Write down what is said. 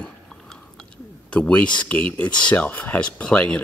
The wastegate itself has plenty